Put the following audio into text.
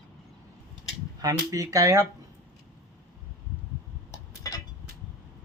หั่นปีกไก่ครับ